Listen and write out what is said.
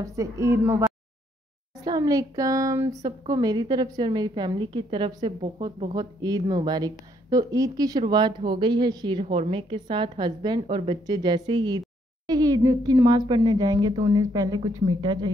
से ईद मुबारक। अस्सलाम वालेकुम सबको मेरी तरफ से और मेरी फैमिली की तरफ से बहुत बहुत ईद मुबारक। तो ईद की शुरुआत हो गई है शीर ख़ुरमे के साथ। हस्बैंड और बच्चे जैसे ही ईद की नमाज़ पढ़ने जाएंगे तो उन्हें पहले कुछ मीठा चाहिए।